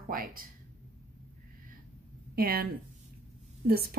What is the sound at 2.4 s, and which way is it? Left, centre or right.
Speech, right.